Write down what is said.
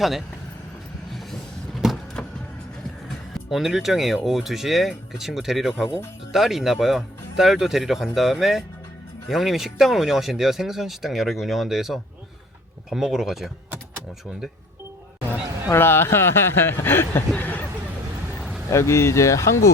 하네. 오늘 일정이에요. 오후 2시에 그 친구 데리러 가고 또 딸이 있나봐요. 딸도 데리러 간 다음에 이 형님이 식당을 운영하신대요. 생선 식당 여러 개 운영한다 해서 밥 먹으러 가죠. 어, 좋은데? Hola. 여기 이제 한국.